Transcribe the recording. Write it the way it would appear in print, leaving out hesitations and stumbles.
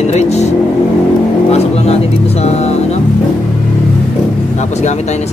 Wrench. Pasok lang natin dito sa ano. Tapos gamit tayo ng